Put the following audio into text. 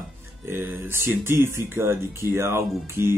científica, de que é algo que